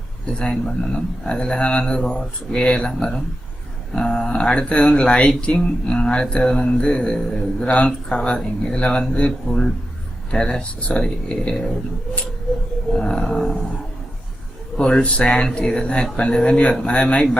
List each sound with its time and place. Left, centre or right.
0.3 s speech: centre
3.9 s mantra: centre
8.4 s speech: centre
8.8 s mantra: centre
13.0 s speech: centre
14.8 s mantra: centre
15.5 s speech: centre
16.8 s mantra: left